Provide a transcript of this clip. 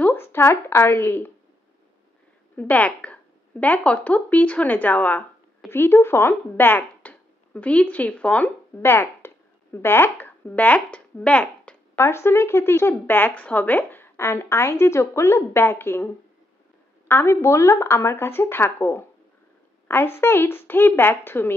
To start early. Back, back অর্থ পিছনে যাওয়া। V2 form backed, V3 form backed, back, backed, backed. পার্সনের ক্ষেত্রে ব্যাকস হবে অ্যান্ড আইএনজি যোগ করলে ব্যাকিং। আমি বললাম আমার কাছে থাকো। I said stay back to me.